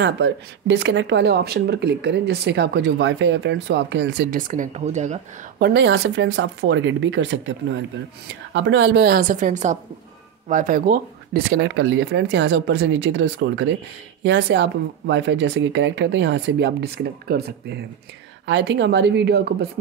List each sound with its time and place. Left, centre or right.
0.0 s speech: right
5.6 s a woman's voice: right